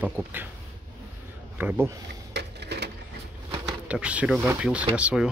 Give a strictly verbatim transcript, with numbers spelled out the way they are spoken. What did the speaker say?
Покупки. Rebel. Так что Серега опился, я свою.